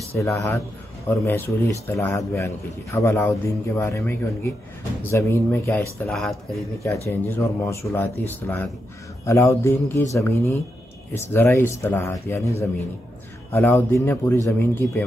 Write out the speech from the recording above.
इस्तिलाहात और महसूली इस्तिलाहात बयान कीजिए। अब अलाउद्दीन के बारे में कि उनकी ज़मीन में क्या इस्तिलाहात करी थी, क्या चेंजेस और महसूलाती इस्तिलाहात। अलाउद्दीन की ज़मीनी ज़राई इस्तिलाहात यानी ज़मीनी। अलाउद्दीन ने पूरी ज़मीन की।